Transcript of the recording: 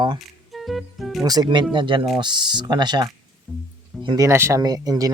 Yung segment niya dyan, oh, na siya. Hindi na siya may engine.